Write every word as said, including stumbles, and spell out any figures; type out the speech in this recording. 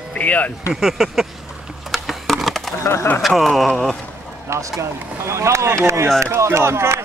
Beard. Oh. Last go. Come on, One go. Go on.